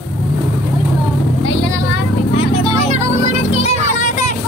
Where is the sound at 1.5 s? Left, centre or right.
Left.